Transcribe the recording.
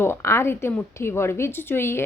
તો આ રીતે મુઠ્ઠી વળવી જ જોઈએ.